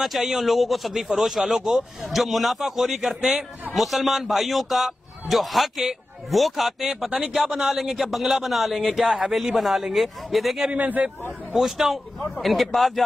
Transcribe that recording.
चाहिए उन लोगों को, सब्जी फरोश वालों को, जो मुनाफाखोरी करते हैं, मुसलमान भाइयों का जो हक है वो खाते हैं। पता नहीं क्या बना लेंगे, क्या बंगला बना लेंगे, क्या हवेली बना लेंगे। ये देखें, अभी मैं इनसे पूछता हूँ, इनके पास।